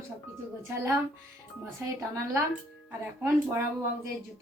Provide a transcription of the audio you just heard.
সব কিছু গোছালাম, মশারি টানালাম, আর এখন পরাবো বাবুকে জুতো।